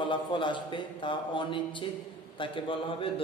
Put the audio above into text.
ফলাফল আসবে তা অনিশ্চিত, তাকে বলা হবে।